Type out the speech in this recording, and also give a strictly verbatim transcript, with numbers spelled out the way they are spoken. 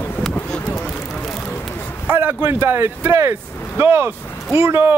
A la cuenta de tres, dos, uno.